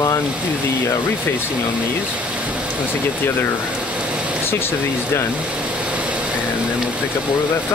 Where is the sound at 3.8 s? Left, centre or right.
Right.